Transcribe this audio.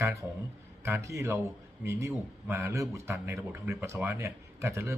การของการที่เรามีนิ่วมาเริ่มอุดตันในระบบทางเดินปัสสาวะเนี่ยก็จะเริ่ม